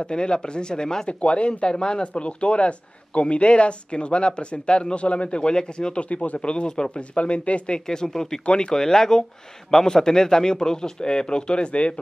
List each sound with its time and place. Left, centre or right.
0.0 s a man's voice: left
1.2 s speech: left
1.7 s a man's voice: left
2.1 s speech: left
5.5 s a man's voice: left
5.9 s speech: left
7.8 s a man's voice: left
8.5 s speech: left
8.7 s a man's voice: centre; by 11.9 s left